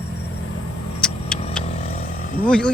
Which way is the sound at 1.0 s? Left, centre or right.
Centre.